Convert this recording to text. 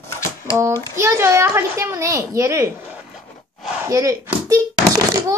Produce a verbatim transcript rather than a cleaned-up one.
뭐 띄어져야 하기 때문에 얘를 얘를 띡 치시고.